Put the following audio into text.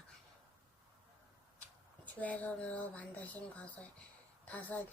주의 손으로 만드신 것을 다섯.